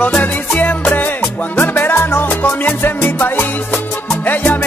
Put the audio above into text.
De diciembre, cuando el verano comienza en mi país, ella me